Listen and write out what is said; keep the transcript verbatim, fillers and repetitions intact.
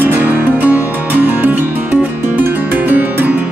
(no speech)